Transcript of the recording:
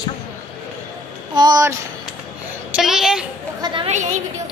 और चलिए खत्म है यही वीडियो।